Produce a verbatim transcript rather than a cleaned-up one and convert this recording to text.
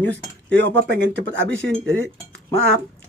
Jadi Opa pengen cepet habisin. Jadi maaf.